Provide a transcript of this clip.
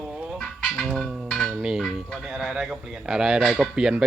โอ้นี่ วันนี้อะไรอะไรก็เปลี่ยน อะไรอะไรก็เปลี่ยนไป